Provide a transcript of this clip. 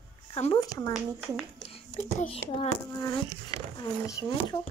Kambur tamam için bir taş var. Annesine çok.